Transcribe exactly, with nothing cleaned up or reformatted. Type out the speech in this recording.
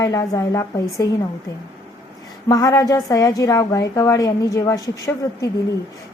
जायला पैसेही नव्हते. महाराजा सयाजीराव गायकवाड यांनी जेव्हा शिष्यवृत्ती दिली.